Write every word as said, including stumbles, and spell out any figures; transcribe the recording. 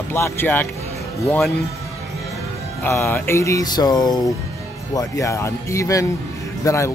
Blackjack, one eighty, so what, yeah, I'm even. Then I